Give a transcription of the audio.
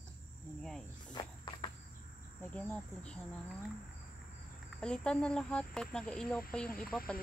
Ayan guys. Lagyan natin siya ng palitan na lahat kahit nagailaw pa yung iba.